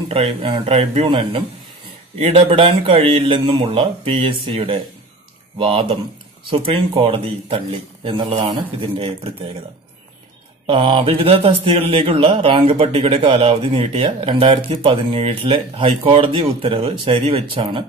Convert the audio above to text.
ട്രൈബ്യൂണലിനും ഇടപെടാൻ കഴിയില്ലെന്നുമുള്ള PSCയുടെ വാദം സുപ്രീം കോടതി തള്ളി എന്നുള്ളതാണ് ഇതിന്റെ പ്രത്യേകത. വിവിധ തസ്തികകളിലേക്കുള്ള റാങ്ക് പട്ടികയുടെ കാലാവധി നീട്ടിയ 2017 ഹൈക്കോടതി ഉത്തരവ് ശരിവെച്ചാണ്.